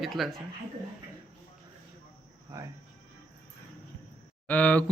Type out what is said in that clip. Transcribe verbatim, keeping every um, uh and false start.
कितलं असं हाय. अ,